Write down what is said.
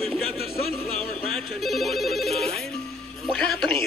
We've got the sunflower patch in quadrant 9. What happened to you?